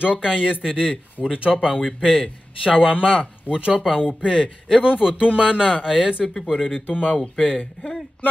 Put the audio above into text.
Just come yesterday, we dey chop am we pay. Shawarma, we chop am we pay. Even for Tuma now, I hear say people dey tuma we pay. Hey.